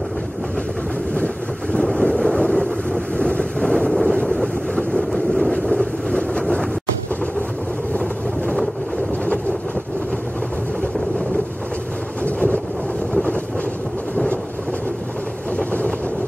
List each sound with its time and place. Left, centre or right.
1.1 s boat: left
1.8 s wind noise: centre
3.2 s vehicle: left
3.6 s wind noise: centre
4.4 s vehicle: centre
15.5 s vehicle: left